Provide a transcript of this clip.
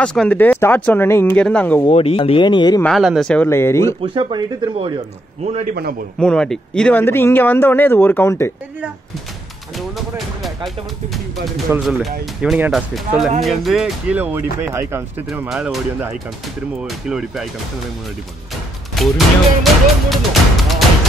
Task வந்துட்டு start சொன்னோன்னே இங்க இருந்து அங்க ஓடி அந்த ஏணி ஏறி மேல அந்த செவர்ல ஏறி புஷ் அப் பண்ணிட்டு திரும்ப ஓடி வரணும். 3 வாட்டி பண்ணா போதும். 3 வாட்டி. இது வந்துட்டு இங்க வந்த உடனே இது ஒரு கவுண்ட். அந்த ஒண்ணு கூட எடுக்கல, கழுத்தை மட்டும் தூக்கி பாத்துருக்கேன். சொல்லு சொல்லு, இவனுக்கு என்ன டாஸ்க் சொல்லு. இங்க இருந்து கீழ ஓடி போய் ஹை காமிச்சிட்டு திரும்ப மேல ஓடி வந்து ஹை காமிச்சிட்டு திரும்ப கீழ ஓடி போய் ஹை காமிச்சிட்டு இந்த மாதிரி 3 வாட்டி பண்ணணும். பொறுமையா.